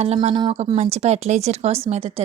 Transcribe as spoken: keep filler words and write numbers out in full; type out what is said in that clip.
మనం ఒక మంచి ఫర్టిలైజర్ కోసం అయితే.